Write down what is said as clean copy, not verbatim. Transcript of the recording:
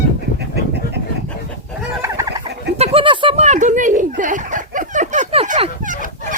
Ну так вона сама до неї йде.